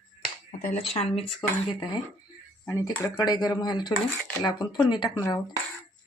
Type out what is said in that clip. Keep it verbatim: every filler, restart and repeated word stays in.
आता याला छान मिक्स करून घेत आहे आणि तिकडं कढई गरम व्हायला ठेवले, त्याला आपण फोडणी टाकणार आहोत.